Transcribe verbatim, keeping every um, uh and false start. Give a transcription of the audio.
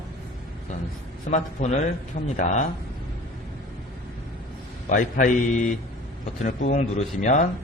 우선 스마트폰을 켭니다. 와이파이 버튼을 꾹 누르시면.